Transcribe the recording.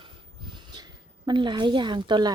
มันหลายอย่างต่อหลาย